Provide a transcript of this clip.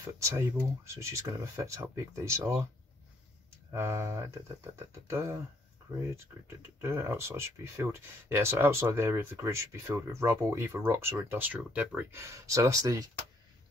Foot table, so she's going to affect how big these are. Grid, outside should be filled. Yeah, so outside the area of the grid should be filled with rubble, either rocks or industrial debris. So that's the